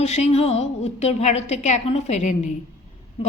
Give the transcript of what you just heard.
সিংহ উত্তর ভারত থেকে এখনও ফেরেননি।